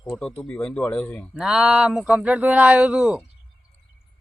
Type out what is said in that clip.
ખોટો તું બીવાઈને દોડ્યો છે. ના, હું કમ્પ્લીટ ધોઈને આવ્યો છું.